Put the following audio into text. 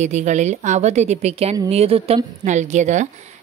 വേദികളിൽ അവതരിപ്പിക്കാൻ നേതൃത്വം നൽകിയത്.